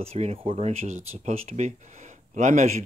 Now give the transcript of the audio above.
The 3¼ inches it's supposed to be. But I measured